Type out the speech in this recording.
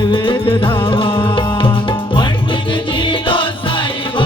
वेद धावा. पंडित जी नो साई.